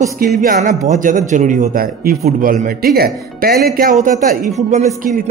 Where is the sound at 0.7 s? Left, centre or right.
Right.